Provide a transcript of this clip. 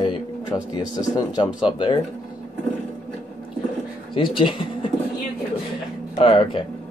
Trusty assistant jumps up there. You can do it. Alright, okay.